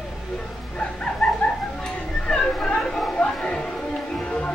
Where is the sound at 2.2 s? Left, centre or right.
Centre.